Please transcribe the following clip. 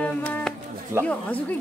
ल। यो हजुरकै।